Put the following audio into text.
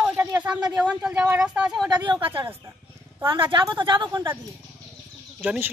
ওইটা দিয়ে সামনে দিয়ে অঞ্চল যাওয়ার রাস্তা আছে, ওটা দিয়েও কাঁচা রাস্তা। তো আমরা যাবো তো যাবো কোনটা দিয়ে? জানিস।